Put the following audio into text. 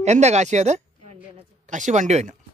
എന്താ കാശി അത്? കാശി വണ്ടി വന്നു.